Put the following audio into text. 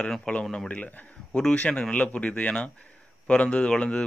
Follow பண்ண முடியல. ஒரு விஷயம் எனக்கு நல்லா புரியுது. ஏன்னா பிறந்தது வளர்ந்தது.